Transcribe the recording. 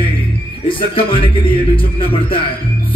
इज्जत कमाने के लिए भी झुकना पड़ता है।